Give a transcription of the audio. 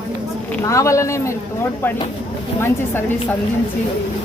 నా వల్లనే మీరు తోడ్పడి మంచి సర్వీస్ అందించి.